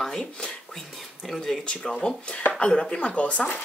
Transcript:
Mai, quindi è inutile che ci provo. Allora, prima cosa.